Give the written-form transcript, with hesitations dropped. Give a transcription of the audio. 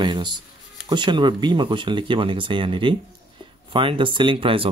हेर्नुहोस्, question number बीमा क्वेसनले के भनेको छ यहाँनिर? Find the selling price of.